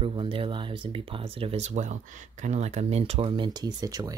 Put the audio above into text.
On their lives and be positive as well. Kind of like a mentor-mentee situation.